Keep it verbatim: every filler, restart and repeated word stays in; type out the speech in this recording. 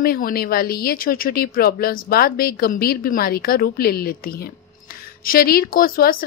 में होने वाली ये छोटी छोटी प्रॉब्लम्स बाद में गंभीर बीमारी का रूप ले लेती हैं। शरीर को स्वस्थ।